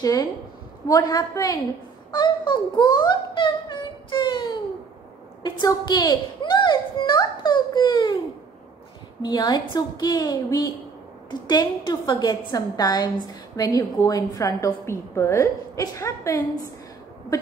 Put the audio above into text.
What happened? I forgot everything. It's okay. No, it's not okay. Mia, it's okay. We tend to forget sometimes when you go in front of people. It happens. But